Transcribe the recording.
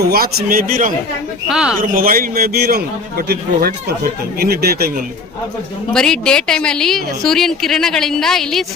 Watch may be wrong. Your mobile may be wrong, but it provides perfect time in the daytime only. ಬರೀ day ಟೈಮಲ್ಲಿ ಸೂರ್ಯನ ಕಿರಣಗಳಿಂದ ಇಲ್ಲಿ.